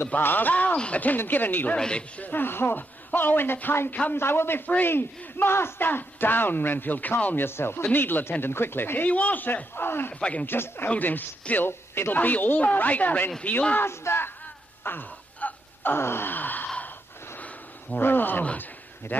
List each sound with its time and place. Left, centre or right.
0.0 s speech: left
1.8 s a man's voice: centre
13.8 s a man's voice: left
14.8 s wail: left
17.4 s a sound: left